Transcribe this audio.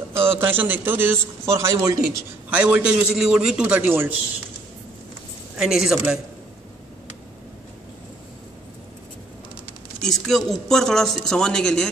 Connection देखते हो, this is for high voltage. High voltage basically would be 230 volts and AC supply. इसके ऊपर थोड़ा समझने के लिए।